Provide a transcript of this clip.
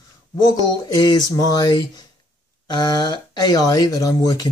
Woggle is my AI that I'm working